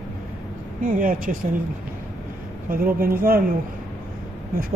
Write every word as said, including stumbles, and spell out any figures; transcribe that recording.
Ну, я, честно, не, подробно не знаю, но насколько